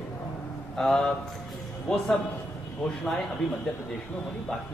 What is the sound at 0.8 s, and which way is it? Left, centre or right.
Speech, centre.